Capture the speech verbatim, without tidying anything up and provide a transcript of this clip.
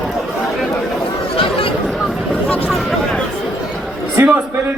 Sivas Belediye.